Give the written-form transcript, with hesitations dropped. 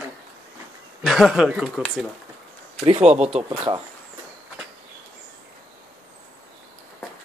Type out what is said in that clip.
Kokocina. Rýchlo, lebo to prchá.